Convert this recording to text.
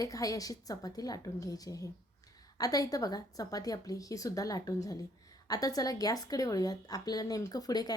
एक हाय अशीच चपाती लाटून घ्यायची आहे. आता इथं बघा, चपाती आपली ही सुद्धा लाटून झाली. आता चला गॅसकडे वळूयात. आपल्याला नेमकं पुढे काय